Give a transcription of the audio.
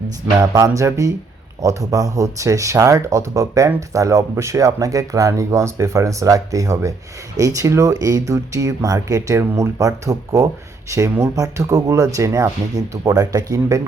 পাঞ্জাবি অথবা হচ্ছে শার্ট অথবা প্যান্ট, তাহলে অবশ্যই আপনাকে কেরানীগঞ্জ প্রেফারেন্স রাখতেই হবে। এই ছিল এই দুটি মার্কেটের মূল পার্থক্য। সেই মূল পার্থক্যগুলো জেনে আপনি কিন্তু প্রোডাক্টটা কিনবেন।